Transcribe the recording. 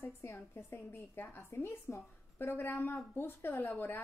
Sección que se indica asimismo, programa Búsqueda Laboral.